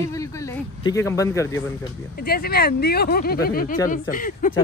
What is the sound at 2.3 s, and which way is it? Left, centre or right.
Speech, left.